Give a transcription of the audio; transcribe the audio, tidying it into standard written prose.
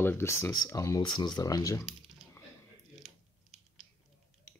Alabilirsiniz. Almalısınız da bence.